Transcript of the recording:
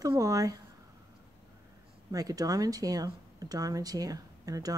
The Y, make a diamond here, a diamond here, and a diamond.